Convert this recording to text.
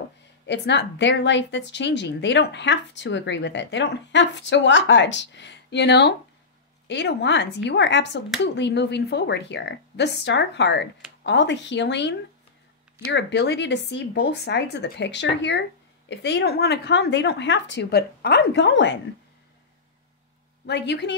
It's not their life that's changing. They don't have to agree with it. They don't have to watch, you know? Eight of Wands, you are absolutely moving forward here. The Star card, all the healing, your ability to see both sides of the picture here. If they don't want to come, they don't have to, but I'm going. Like, you can